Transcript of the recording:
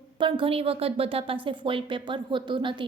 પણ ઘણી વખત બધા પાસે ફોઇલ પેપર હોતું નથી.